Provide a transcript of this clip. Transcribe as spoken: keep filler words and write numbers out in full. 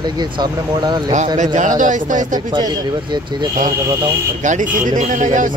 देखिए सामने मोड़ आ रहा, लेफ्ट साइड में लेना। हाँ मैं जाना दो आहिस्ता आज आपको मैं ब्रेक आहिस्ता पीछे ऐसे। पार्किंग रिवर्स ये चीज़ें कवर हाँ करवाता हूँ। और गाड़ी सीधी देखने लग जाओ। पकड़ी गाड़ी में।